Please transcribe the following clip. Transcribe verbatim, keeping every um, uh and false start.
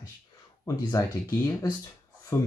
Und die Seite G ist fünf.